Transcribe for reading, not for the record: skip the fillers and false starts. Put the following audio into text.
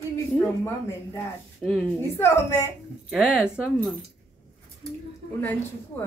Hii ni from mom and dad. Nisome. Eh, soma. Unanichukua.